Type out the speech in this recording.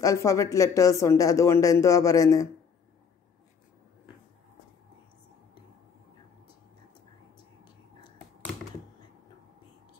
Alphabet letters ഉണ്ട്. അതുകൊണ്ട് എന്തുവാ പറയുന്നത്?